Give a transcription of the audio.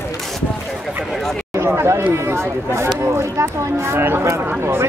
Vi siete anche voi.